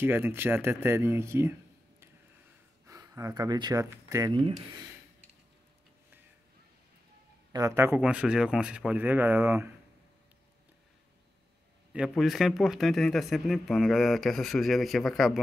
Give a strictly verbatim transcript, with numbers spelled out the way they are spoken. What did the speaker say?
Aqui, galera, tem que tirar até a telinha aqui. Acabei de tirar a telinha. Ela tá com alguma sujeira, como vocês podem ver, galera, ó. E é por isso que é importante a gente tá sempre limpando, galera, que essa sujeira aqui vai acabando.